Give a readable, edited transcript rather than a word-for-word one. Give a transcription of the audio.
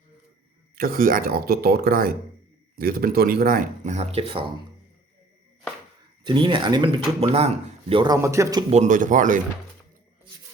ก็คืออาจจะออกตัวโต๊ดก็ได้ หรือจะเป็นตัวนี้ก็ได้นะครับ72ทีนี้เนี่ยอันนี้มันเป็นชุดบนล่าง เดี๋ยวเรามาเทียบชุดบนโดยเฉพาะเลย